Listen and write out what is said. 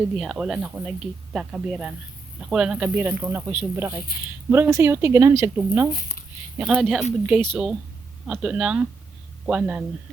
Diha wala na ko nagkita kabiran. Ako lang ang kabiran kung nakoy sobra kay murag ang sayote ganahan siya tugnaw. Nya kana diha bud guys oh. Ato nang kuanan.